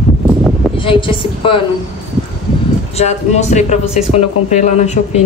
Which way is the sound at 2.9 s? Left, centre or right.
Left.